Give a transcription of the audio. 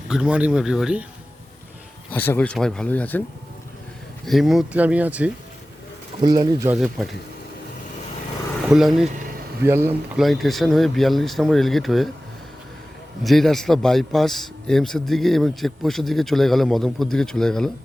Good morning everybody, আশা করি সবাই ভালোই আছেন। এই মুহূর্তে আমি আছি কল্যাণী জয়দেবপাটি। কল্যাণী কল্যাণী স্টেশন হয়ে 42 নম্বর রেলগেট হয়ে যে রাস্তা বাইপাস এইমসের দিকে এবং চেকপোস্টের দিকে চলে গেল, মদনপুর দিকে চলে গেল।